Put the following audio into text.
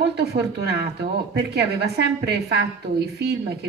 Molto fortunato perché aveva sempre fatto i film che